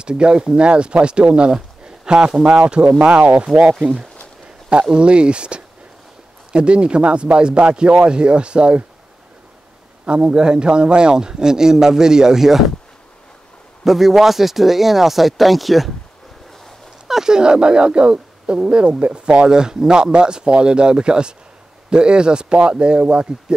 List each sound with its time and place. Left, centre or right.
0.0 s speech: right
1.9 s a sound: right
2.5 s speech: right
4.9 s speech: right
10.0 s a man's voice: right
13.8 s speech: centre
17.1 s speech: right